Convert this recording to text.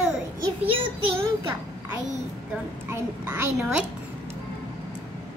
If you think I don't, I know it.